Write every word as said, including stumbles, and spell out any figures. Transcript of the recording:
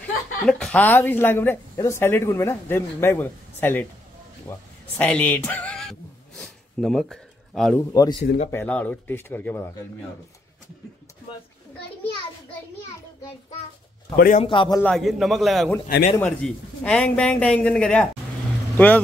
मैंने खा भी लागे मैंने ये तो सैलेड गुण में ना, मैं बोला सैलेड, वाह सैलेड। नमक आलू और इस सीजन का पहला आलू टेस्ट करके बता। गर्मी आलू, गर्मी आलू, गर्मी आलू करता। बड़ी हम काफल लागे नमक लगा गुण हमारी मर्जी एंग बैंग डैंग जन करया। तो यार।